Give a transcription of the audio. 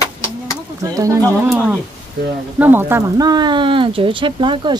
Tao nó mỏ ta mà nó chỉ chép lá có.